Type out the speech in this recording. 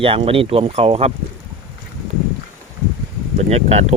ยางบัดนี้ท่วมเขาครับ บรรยากาศ